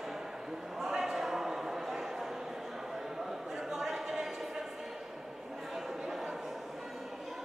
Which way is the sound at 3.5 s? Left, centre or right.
Centre.